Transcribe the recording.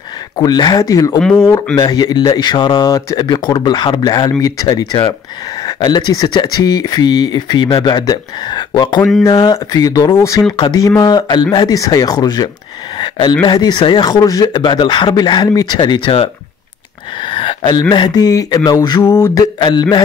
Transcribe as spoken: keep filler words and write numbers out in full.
كل هذه الأمور ما هي إلا إشارات بقرب الحرب العالمية الثالثة التي ستأتي في فيما بعد. وقلنا في دروس قديمة المهدي سيخرج، المهدي سيخرج بعد الحرب العالمية الثالثة. المهدي موجود، المهدي.